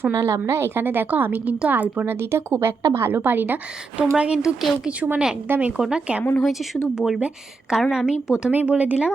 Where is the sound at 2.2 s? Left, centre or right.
Right.